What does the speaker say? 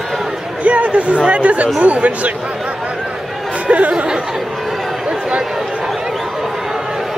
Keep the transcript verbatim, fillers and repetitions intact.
Yeah, because his head No, it doesn't. doesn't move, and she's like. Where's Marco?